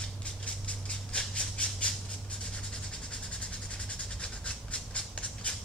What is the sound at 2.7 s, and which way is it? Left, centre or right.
Train, left.